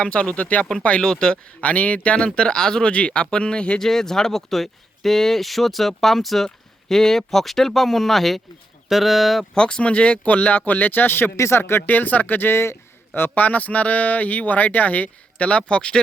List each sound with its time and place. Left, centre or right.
0.0 s speech: left
1.6 s speech: left
3.8 s speech: centre
9.6 s speech: centre; by 11.3 s left
11.3 s speech: left
11.9 s speech: left; by 16.0 s centre